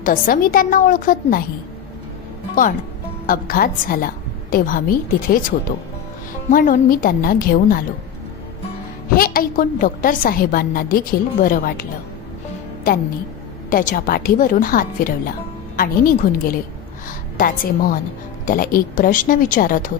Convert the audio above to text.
तसं मी त्यांना ओळखत नाही, पण अपघात झाला तेव्हा मी तिथेच होतो, म्हणून मी त्यांना घेऊन आलो. हे ऐकून डॉक्टर साहेबांना देखील बरं वाटलं. त्यांनी त्याच्या पाठीवरून हात फिरवला आणि निघून गेले. त्याचे मन त्याला एक प्रश्न विचारत होते.